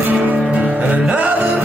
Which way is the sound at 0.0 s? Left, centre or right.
Right.